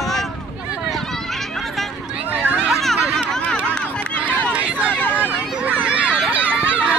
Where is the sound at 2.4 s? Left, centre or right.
Right.